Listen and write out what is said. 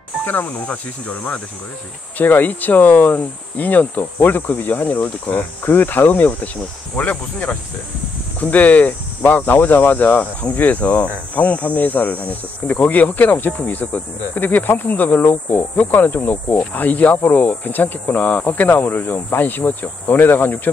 헛개나무 농사 지으신 지 얼마나 되신 거예요, 지금? 제가 2002년도 월드컵이죠, 한일 월드컵. 그 다음 해부터 심었어요. 원래 무슨 일 하셨어요? 군대 막 나오자마자 광주에서 방문 판매 회사를 다녔었어요. 근데 거기에 헛개나무 제품이 있었거든요. 근데 그게 반품도 별로 없고 효과는 좀 높고, 아, 이게 앞으로 괜찮겠구나. 헛개나무를 좀 많이 심었죠. 논에다가 한 6,000